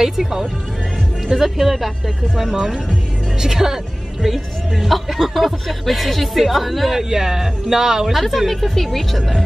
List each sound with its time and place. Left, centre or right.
0.0 s speech: centre
3.3 s a woman's voice: centre
4.3 s speech: centre
8.1 s speech: centre